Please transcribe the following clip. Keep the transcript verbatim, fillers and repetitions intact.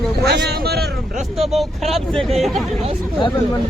અહીંયા અમારો રસ્તો બહુ ખરાબ છે કઈ.